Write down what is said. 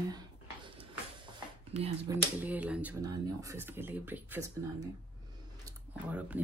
अपने हस्बैंड के लिए लंच बनाने, ऑफिस के लिए ब्रेकफास्ट बनाने और अपने।